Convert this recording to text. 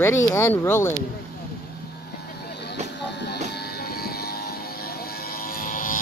Ready and rolling.